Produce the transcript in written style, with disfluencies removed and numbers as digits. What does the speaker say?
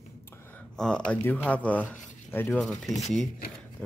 I do have a PC.